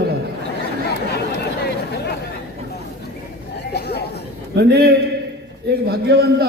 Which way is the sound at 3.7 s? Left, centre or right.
Left.